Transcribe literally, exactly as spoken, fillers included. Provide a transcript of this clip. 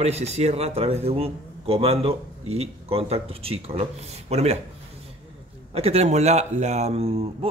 Y se cierra a través de un comando y contactos chicos, ¿no? Bueno, mira, acá tenemos la, la...